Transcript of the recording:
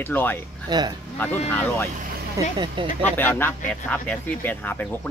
700 เออ ขาดทุน 500 ก็ไปเอานับ 83 84 85 86